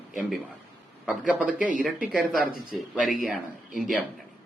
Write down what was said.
എംപിമാർ. പതുക്കെ പതുക്കെ ഇരട്ടി കരുത്താർജിച്ച് വരികയാണ് ഇന്ത്യ മുന്നണി.